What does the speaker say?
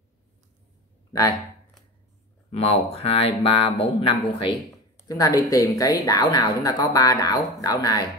Đây, 1 2 3 4 5 con khỉ. Chúng ta đi tìm cái đảo nào, chúng ta có 3 đảo, đảo này,